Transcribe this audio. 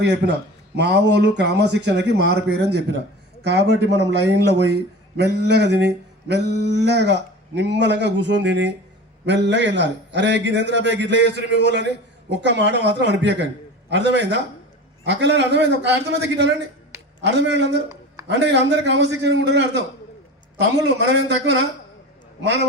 చెప్పిన మా వాళ్ళు క్రమశిక్షణకి మారు పేరు అని చెప్పిన. కాబట్టి మనం లైన్లో పోయి మెల్లగా తిని, మెల్లగా నిమ్మలంగా కూర్చొని తిని మెల్లగా వెళ్ళాలి. అరే గిదేంద్ర గిట్ల చేస్తున్నారు మీ వాళ్ళు అని ఒక్క మాట మాత్రం అనిపించకండి. అర్థమైందా? అక్కలారు అర్థమైంది? ఒక అర్థమైతే గిట్టాలండి. అర్థమైంది అందరూ? అంటే వీళ్ళందరూ క్రమశిక్షణ ఉంటారని అర్థం. తమ్ముళ్ళు మనం ఏం తక్కువనా? మన.